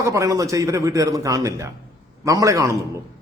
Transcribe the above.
പറയണമെന്ന് വെച്ചാൽ ഇവരെ വീട്ടുകാരൊന്നും കാണുന്നില്ല, നമ്മളെ കാണുന്നുള്ളൂ.